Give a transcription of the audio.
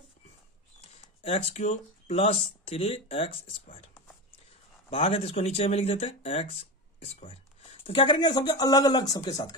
X cube plus 3x square भाग है तो इसको नीचे में लिख देते हैं एक्स स्क्वायर। तो क्या करेंगे, सबके अलग अलग सबके साथ।